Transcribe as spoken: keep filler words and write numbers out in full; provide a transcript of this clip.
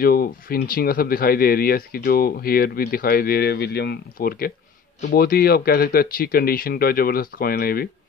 जो फिनिशिंग है सब दिखाई दे रही है, इसकी जो हेयर भी दिखाई दे रहे हैं विलियम फोर के। तो बहुत ही आप कह सकते हैं अच्छी कंडीशन का ज़बरदस्त कॉइन है ये भी।